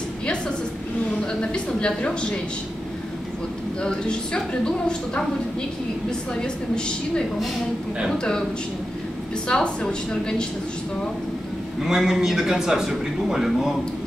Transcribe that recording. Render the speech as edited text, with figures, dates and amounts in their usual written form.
Пьеса, ну, написана для трех женщин. Вот. Режиссер придумал, что там будет некий бессловесный мужчина, и, по-моему, он круто очень вписался, очень органично существовал. Ну, мы ему не до конца все придумали, но.